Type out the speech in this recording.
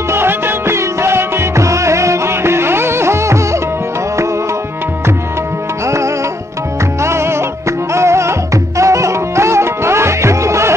महजबी से निगाहें।